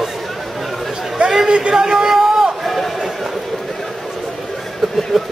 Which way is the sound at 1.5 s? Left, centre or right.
Right.